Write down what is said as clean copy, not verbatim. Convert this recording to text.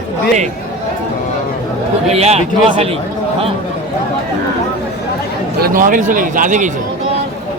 দিয়ে ইয়া, নোয়াখালী। হ্যাঁ, তাহলে নোয়াখালী চলে গেছে, আজকে গেছে।